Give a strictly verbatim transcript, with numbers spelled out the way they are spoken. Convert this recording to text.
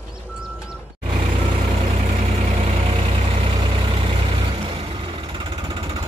(no speech)